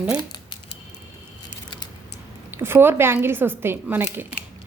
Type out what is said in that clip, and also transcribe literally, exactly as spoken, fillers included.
Four bangles వస్తాయి మనకి.